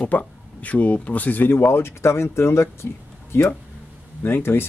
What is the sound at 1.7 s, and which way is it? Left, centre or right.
Speech, left.